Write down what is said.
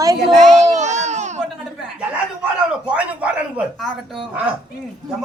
எல்லாத்துக்கும் போட்டு கிடப்பேன். எல்லாத்துக்கும் போட அவனை குழந்தை போடான்னு பாரு. ஆகட்டும். ஆ.